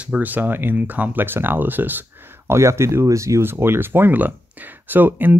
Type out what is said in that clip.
Versa in complex analysis. All you have to do is use Euler's formula. So in